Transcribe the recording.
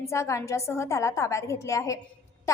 गांजासह त्याला ताब्यात घेतले आहे.